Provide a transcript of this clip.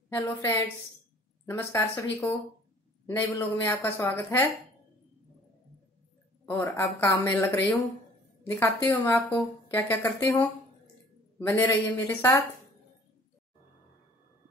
Hello friends, नमस्कार सभी को। नए ब्लॉग में आपका स्वागत है। और अब काम में लग रही हूँ, दिखाती हूँ मैं आपको क्या क्या करती हूँ। बने रहिए मेरे साथ।